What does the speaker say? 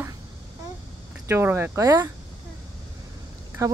그쪽으로 갈 거야?